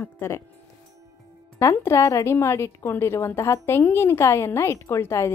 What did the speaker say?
ಹಾಕ್ತಾರೆ. ನಂತರ ರೆಡಿ ಮಾಡಿ ಇಟ್ಕೊಂಡಿರುವಂತಹ ತೆಂಗಿನಕಾಯನ್ನು ಇಟ್ಕೊಳ್ತಾ ಇದ್ದೀನಿ.